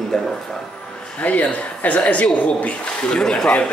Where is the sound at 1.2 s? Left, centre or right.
Left.